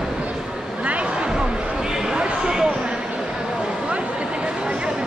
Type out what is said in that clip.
Знаешь, что дома? Знаешь, что дома?